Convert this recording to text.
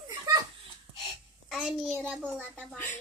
Амира Булатова.